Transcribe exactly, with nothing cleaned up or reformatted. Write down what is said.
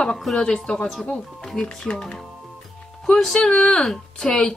막 그려져 있어가지고 되게 귀여워요. 폴슈는 제